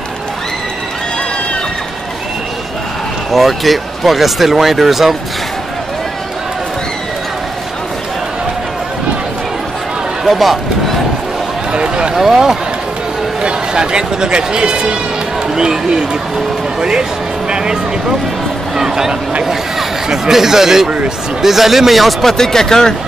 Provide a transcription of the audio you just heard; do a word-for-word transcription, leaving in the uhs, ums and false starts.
OK, pas rester loin d'eux autres. Là-bas. Ça va? Je suis en train de photographier ici. Les, les, les, la police, tu m'arrêtes sur l'épaule? Désolé. Désolé, mais ils ont spoté quelqu'un.